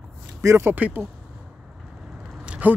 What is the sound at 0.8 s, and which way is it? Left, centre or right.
Speech, right.